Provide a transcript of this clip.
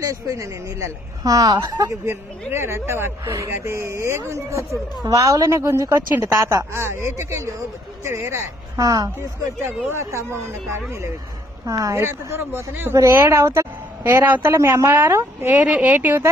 వేసిపోయినా నేను నీళ్ళలో. బిర్రే రట్ట పట్టుకొని అదే గుంజుకోవచ్చు. వాగులోనే గుంజుకొచ్చిండు తాత. ఏటకెళ్ళి వేరా తీసుకొచ్చాకు ఆ స్తంభం ఉన్న కాడ నిలబెట్టి అంత దూరం పోతూనే. ఇప్పుడు ఏడు అవతల మీ అమ్మగారు ఏటి అవతల.